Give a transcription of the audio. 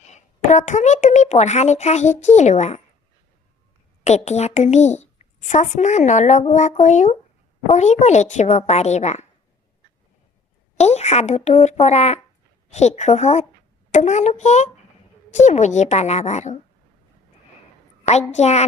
প্ৰথমে তুমি পঢ়া লিখা শিকি লোৱা, তেতিয়া তুমি চশমা নলগোৱাকৈও পঢ়িব লিখিব পাৰিবা। এই সাধুটোৰ পৰা শিশুহঁত, তোমালোকে কি বুজি পালা বাৰু? অজ্ঞান।